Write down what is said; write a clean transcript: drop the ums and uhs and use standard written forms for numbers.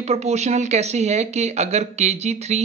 proportional कैसे है कि अगर kg 3